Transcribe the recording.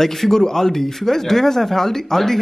Like if you go to Aldi, if you guys, do you guys have Aldi? Aldi